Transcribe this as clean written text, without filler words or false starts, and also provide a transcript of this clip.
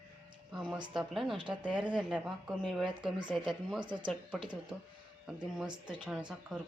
हा मस्त आपला नाश्ता तयार झाला आहे. पहा, कमी वेळात कमी साहित्यात मस्त चटपटीत होतो, अगदी मस्त छान असा.